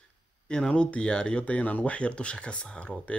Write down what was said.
Inaan u diyaariyo de inaan wax yar dusha ka saaro dee.